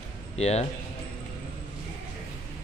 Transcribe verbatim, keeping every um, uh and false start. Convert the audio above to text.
Ya.